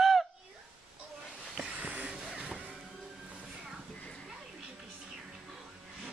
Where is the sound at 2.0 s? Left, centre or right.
Centre.